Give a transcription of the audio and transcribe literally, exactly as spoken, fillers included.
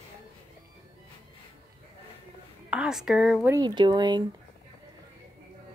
Oscar, what are you doing?